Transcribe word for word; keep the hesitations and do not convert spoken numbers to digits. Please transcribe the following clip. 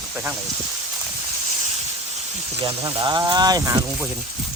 ไปทางไหน สิแลนไปทางใดหาหนูบ่เห็น